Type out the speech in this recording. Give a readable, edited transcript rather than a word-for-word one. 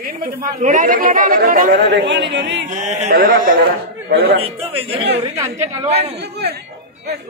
Baleran, baleran, baleran.